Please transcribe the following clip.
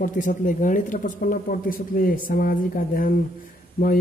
प्रतिशतले गणित र 55 प्रतिशतले सामाजिक अध्ययनमा।